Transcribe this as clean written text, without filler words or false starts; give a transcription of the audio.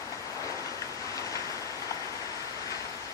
(no speech)